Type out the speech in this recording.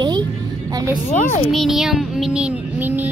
And this is mini.